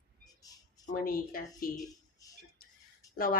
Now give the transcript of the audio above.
มื้อนี้ก็สิระหว่าง